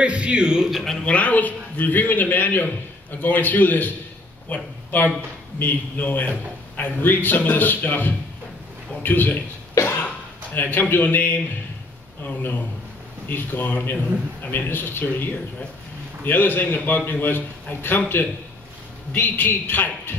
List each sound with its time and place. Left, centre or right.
0.0 s speech: right
1.0 s a man's voice: left
9.8 s a sound: left
12.2 s a man's voice: left